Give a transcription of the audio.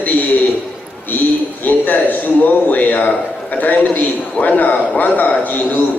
သရေ ဒီရင်သက်ရှုမောဝယ်ရာ အတိုင်းမသိ ဝမ်းသာကြည်နူး။